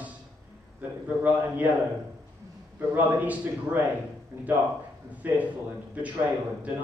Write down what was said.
and yellow, but rather Easter grey and dark and fearful and betrayal and denial.